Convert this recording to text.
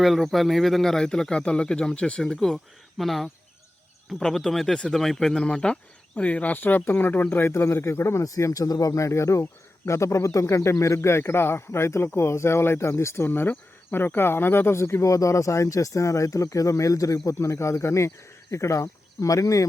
వేల రూపాయలను ఈ విధంగా రైతుల ఖాతాల్లోకి జమ చేసేందుకు మన ప్రభుత్వం అయితే సిద్ధమైపోయిందనమాట. మరి రాష్ట్ర వ్యాప్తంగా ఉన్నటువంటి రైతులందరికీ కూడా మన సీఎం చంద్రబాబు నాయుడు గారు గత ప్రభుత్వం కంటే మెరుగ్గా ఇక్కడ రైతులకు సేవలు అయితే అందిస్తూ ఉన్నారు. మరి ఒక అన్నదాత సుఖీభవ ద్వారా సాయం చేస్తేనే రైతులకు ఏదో మేలు జరిగిపోతుందని కాదు, కానీ ఇక్కడ మరిన్ని.